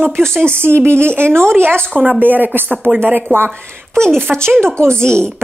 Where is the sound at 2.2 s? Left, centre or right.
Right.